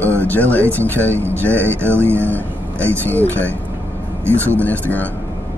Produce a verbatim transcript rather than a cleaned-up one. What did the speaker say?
Uh, Jalen eighteen K, J A L E N eighteen K, YouTube and Instagram.